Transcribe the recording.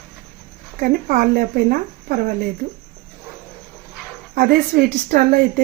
కానీ పాలు లేకపోయినా పర్వాలేదు. అదే స్వీట్ స్టాల్లో అయితే.